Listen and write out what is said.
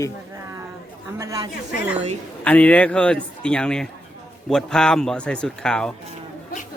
อำมาลา อำมาลาเฉย อันนี้เด้เขาเอิ้นอีหยังนี่ บวชพราหมณ์บ่ ใส่ชุดขาว